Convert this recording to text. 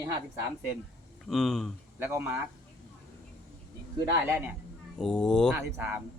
53 เซน อืม แล้วก็ mark นี่คือได้แล้วเนี่ย โอ้ 53